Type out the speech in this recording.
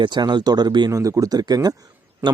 Channel தொடர்பு எண் வந்து கொடுத்துருக்கேங்க.